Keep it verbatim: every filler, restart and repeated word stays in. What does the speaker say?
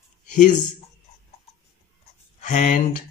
His hand.